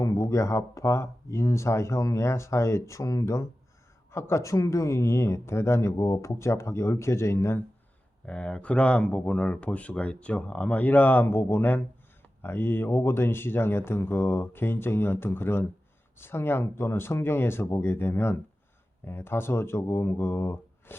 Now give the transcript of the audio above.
무계합화, 인사형의 사회충등, 학과 충등이 대단히 복잡하게 얽혀져 있는 그러한 부분을 볼 수가 있죠. 아마 이러한 부분엔 이 오거돈 시장의 어떤 그 개인적인 어떤 그런 성향 또는 성정에서 보게 되면 다소 조금 그